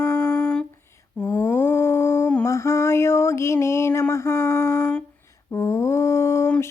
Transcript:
ఓం మహాయోగినే నమః. ఓం.